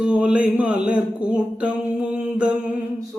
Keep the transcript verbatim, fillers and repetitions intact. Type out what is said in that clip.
சோலை மலர் கூட்டம் உந்தன்.